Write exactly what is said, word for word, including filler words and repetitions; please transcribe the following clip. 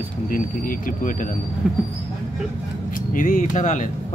దీనికి ఈ క్లిప్ పెట్టేదాన్ని. ఇది ఇట్లా రాలేదు.